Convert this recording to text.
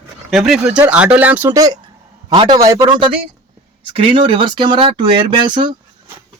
Every feature, auto lamps ఉంటాయి, auto wiper ఉంటుంది, screen, reverse camera, two air bags.